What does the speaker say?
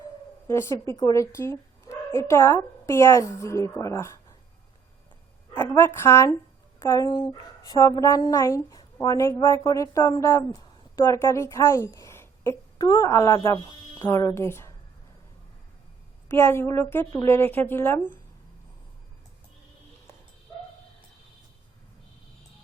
Recipe করেছি। এটা পেঁয়াজ দিয়ে করা। একবার খান, কারণ সব রান্নাই অনেকবার করে তো আমরা তরকারি খাই, একটু আলাদা ধরনের। পেঁয়াজগুলোকে তুলে রেখে দিলাম।